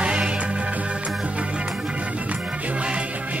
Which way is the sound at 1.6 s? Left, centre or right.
Centre.